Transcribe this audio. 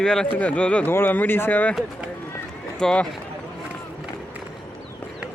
વહેલા છે. જો જો, ધોળવા મીડી છે હવે તો.